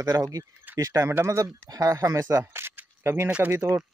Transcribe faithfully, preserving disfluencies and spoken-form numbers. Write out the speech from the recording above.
रहो कि इस टाइम मतलब हमेशा कभी ना कभी तो।